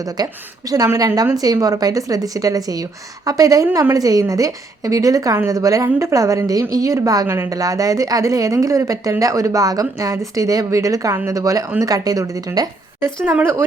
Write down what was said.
ഇതൊക്കെ. പക്ഷേ നമ്മൾ രണ്ടാമത് ചെയ്യുമ്പോൾ ഉറപ്പായിട്ട് ശ്രദ്ധിച്ചിട്ടല്ലേ ചെയ്യൂ. അപ്പോൾ ഇതായാലും നമ്മൾ ചെയ്യുന്നത് വീഡിയോയിൽ കാണുന്നത് പോലെ രണ്ട് ഫ്ലവറിന്റെയും ഈ ഒരു ഭാഗങ്ങളുണ്ടല്ലോ, അതായത് അതിലേതെങ്കിലും ഒരു പെറ്റലിന്റെ ഒരു ഭാഗം ജസ്റ്റ് ഇതേ വീഡിയോയിൽ കാണുന്നത് പോലെ ഒന്ന് കട്ട് ചെയ്ത് കൊടുത്തിട്ടുണ്ട്. ജസ്റ്റ് നമ്മൾ ഒരു